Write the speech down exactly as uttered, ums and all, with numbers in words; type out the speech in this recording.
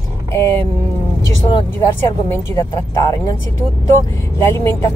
Ehm, ci sono diversi argomenti da trattare. Innanzitutto l'alimentazione.